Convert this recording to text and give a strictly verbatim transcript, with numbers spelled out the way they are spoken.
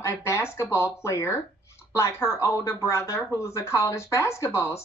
A basketball player, like her older brother, who's a college basketball.